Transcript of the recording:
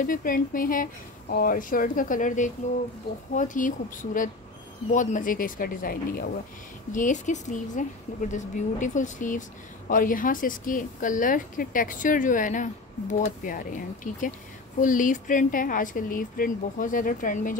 भी प्रिंट में है और शर्ट का कलर देख लो, बहुत ही खूबसूरत, बहुत मज़े का इसका डिज़ाइन दिया हुआ है। ये इसके स्लीव्स हैं, look at this beautiful sleeves. और यहाँ से इसकी कलर के टेक्सचर जो है ना बहुत प्यारे हैं, ठीक है। Full leaf print है, आजकल लीफ प्रिंट बहुत ज़्यादा ट्रेंड में।